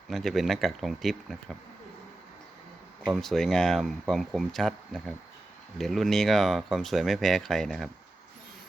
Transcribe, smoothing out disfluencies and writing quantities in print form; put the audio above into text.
น่าจะเป็นหน้ากากทองทิพย์นะครับ ความสวยงามความคมชัดนะครับ เหรียญรุ่นนี้ก็ความสวยไม่แพ้ใครนะครับ